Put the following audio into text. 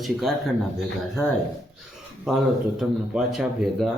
પછી કારખાના ભેગા થાય. હાલો તો તમને પાછા ભેગા.